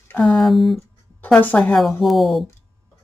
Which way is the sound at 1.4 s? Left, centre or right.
Left.